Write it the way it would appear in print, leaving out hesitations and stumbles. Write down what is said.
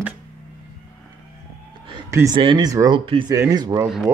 Peace Annie's World, Peace Annie's World.